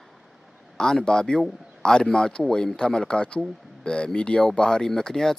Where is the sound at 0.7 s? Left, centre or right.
Centre.